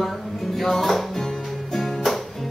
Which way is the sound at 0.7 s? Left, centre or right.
Centre.